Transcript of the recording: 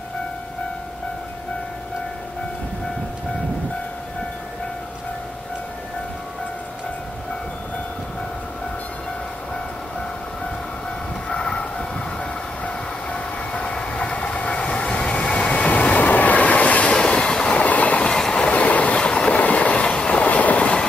(no speech)